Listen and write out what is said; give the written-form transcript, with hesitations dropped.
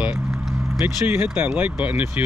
But make sure you hit that like button if you